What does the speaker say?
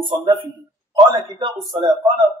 مصنفه. قال: كتاب الصلاة. قال.